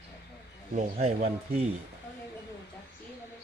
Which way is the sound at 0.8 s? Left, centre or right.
Right.